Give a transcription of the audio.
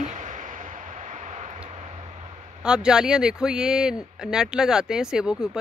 आप जालियां देखो, ये नेट लगाते हैं सेबों के ऊपर।